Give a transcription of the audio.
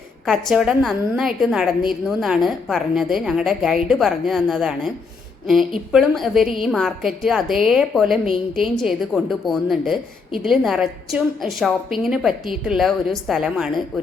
കച്ചവടം നന്നായിട്ട് നടന്നിരുന്നു എന്നാണ് പറഞ്ഞത്. ഞങ്ങളുടെ ഗൈഡ് പറഞ്ഞു തന്നതാണ്. ഇപ്പോഴും ഇവർ ഈ മാർക്കറ്റ് അതേപോലെ മെയിൻറ്റെയിൻ ചെയ്ത് കൊണ്ടുപോകുന്നുണ്ട്. ഇതിൽ നിറച്ചും ഷോപ്പിങ്ങിന് പറ്റിയിട്ടുള്ള ഒരു സ്ഥലമാണ്.